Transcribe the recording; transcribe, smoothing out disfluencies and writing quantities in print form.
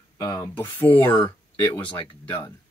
Before it was like done.